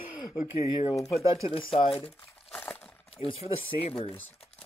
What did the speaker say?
Okay, here, we'll put that to the side. It was for the Sabres.